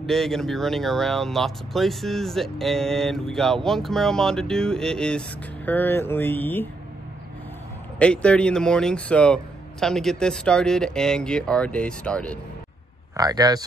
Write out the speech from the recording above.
Day gonna be running around lots of places, and we got one Camaro mod to do. It is currently 8:30 in the morning, so time to get this started and get our day started. All right guys,